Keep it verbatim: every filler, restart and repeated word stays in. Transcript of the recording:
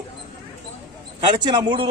గడిచిన మూడు.